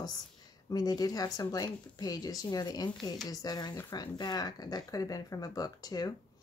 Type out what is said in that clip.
I mean, they did have some blank pages, you know, the end pages that are in the front and back. That could have been from a book too.